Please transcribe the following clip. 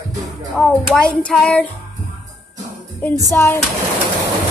All white and tired inside.